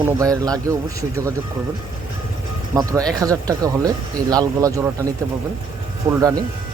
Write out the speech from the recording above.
কোনো ভাইয়ের লাগে অবশ্যই যোগাযোগ করবেন। মাত্র 1000 টাকা হলে এই লাল গোলা জোড়াটা নিতে পারবেন, ফুল রানিং।